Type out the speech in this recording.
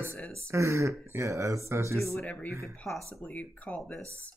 This is. Yeah, so she's do whatever you could possibly call this.